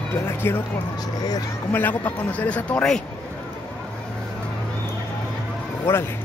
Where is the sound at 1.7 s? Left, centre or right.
Left.